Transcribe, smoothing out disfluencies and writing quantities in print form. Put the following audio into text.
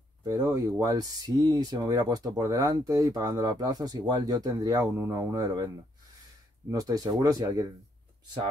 Pero igual si se me hubiera puesto por delante y pagándolo a plazos, igual yo tendría un 1 a 1 de Lobezno. No estoy seguro, si alguien sabe.